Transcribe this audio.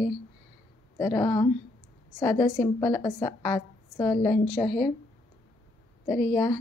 तर साधं सिंपल असं आजचं लंच आहे. तर या.